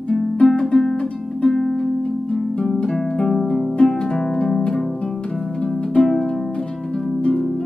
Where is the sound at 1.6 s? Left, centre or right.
Centre.